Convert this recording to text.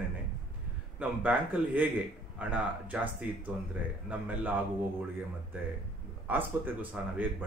ನಮ್ಮ ಬ್ಯಾಂಕಲ್ಲಿ ಹೇಗೆ ಹಣ ಜಾಸ್ತಿ ಇತ್ತು ಅಂದರೆ ನಮ್ಮೆಲ್ಲ ಆಗು ಹೋಗುಗಳಿಗೆ ಮತ್ತು ಆಸ್ಪತ್ರೆಗೂ ಸಹ ನಾವು ಹೇಗೆ.